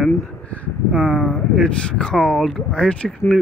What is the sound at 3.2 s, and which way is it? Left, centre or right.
Speech, left.